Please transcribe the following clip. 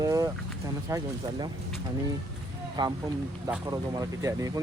त्यांना चहा घेऊन चालल्या आणि काम पण दाखवतो तुम्हाला किती आहे. पण.